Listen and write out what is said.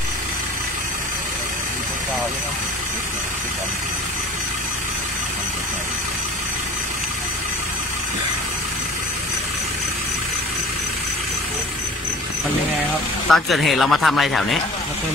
มันยังไงครับ ตอนเกิดเหตุเรามาทำอะไรแถวนี้ มาเติม